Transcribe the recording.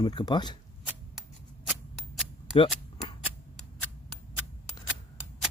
Mitgebracht. Ja.